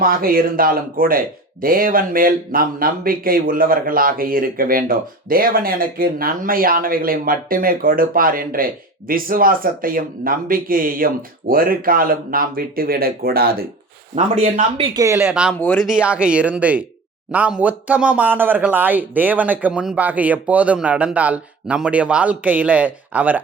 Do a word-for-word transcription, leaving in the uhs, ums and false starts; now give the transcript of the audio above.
இருந்தாலும் கூட தேவன் மேல் நாம் நம்பிக்கை உள்ளவர்களாக இருக்க வேண்டும். தேவன் எனக்கு நன்மையானவைகளை மட்டுமே கொடுப்பார் என்ற விசுவாசத்தையும் நம்பிக்கையையும் ஒரு காலம் நாம் விட்டுவிடக்கூடாது. நம்முடைய நம்பிக்கையில நாம் உறுதியாக இருந்து நாம் உத்தமமானவர்களாய் தேவனுக்கு முன்பாக எப்போதும் நடந்தால் நம்முடைய வாழ்க்கையில அவர்.